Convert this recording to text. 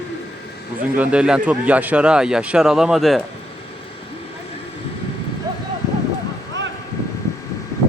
Uzun gönderilen top Yaşar'a. Yaşar alamadı.